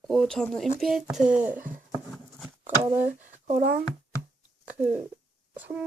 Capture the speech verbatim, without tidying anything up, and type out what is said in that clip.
그리고 저는 인피니트 거를 거랑 그.